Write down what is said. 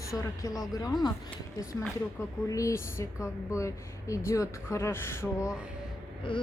40 килограммов. Я смотрю, как у Лиси как бы идет хорошо.